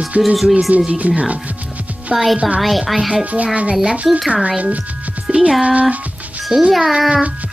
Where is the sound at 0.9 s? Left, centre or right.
Right.